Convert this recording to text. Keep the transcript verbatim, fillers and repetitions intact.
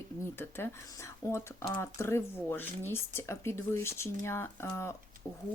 Мітите. От, а, тривожність, підвищення.